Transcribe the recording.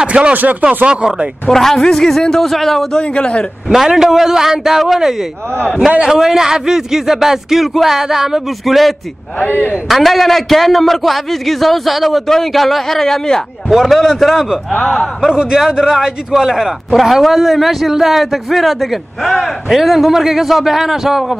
Kaloo sheegtoo soo kordhay. War xafiiskiisa inta u socdaa waddooyinka la xiray. Maalin dhoweed waxaan daawanayey madaxweyne xafiiskiisa baaskiil ku aada ama bushkuleeti. Annagana keenna markuu xafiiskiisa u socdo waddooyinkaa loo xirayaa miya? War Donald Trump markuu diyaaradda raacay jidka waa la xiraa. War Xawaadley meeshii la dhahayo takfiiraa degan. Ciidanku markay ka soo baxeen Al-Shabaab.